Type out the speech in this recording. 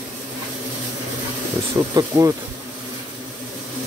То есть вот такой вот.